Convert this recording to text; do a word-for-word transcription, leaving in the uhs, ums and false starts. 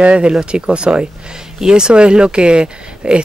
De los chicos hoy. Y eso es lo que